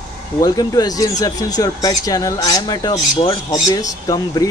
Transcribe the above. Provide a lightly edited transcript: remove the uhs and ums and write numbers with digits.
Welcome to SJ Inceptions, your pet channel. I am at a bird hobbyist come breed.